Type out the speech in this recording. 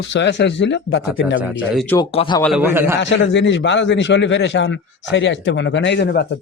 Choice হয়েছিল বাচ্চা তিনটা। আচ্ছা, এই চোখ কথা বলে বলে না। আসলে জিনিস ভালো জিনিস হলে ফেরেশান সেরে আসতে মনে করেন, এই জন্য বাচ্চা।